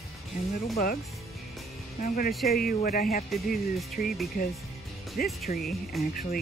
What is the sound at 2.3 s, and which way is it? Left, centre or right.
Speech, centre.